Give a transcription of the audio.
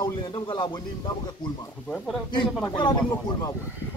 Wuli, nte buka laa boy, niŋ nte buka kuwolu maa. Boy, fana, niŋ buka kuwolu maa, boy.